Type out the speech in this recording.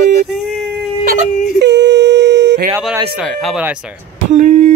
Hey, how about I start? How about I start? Please.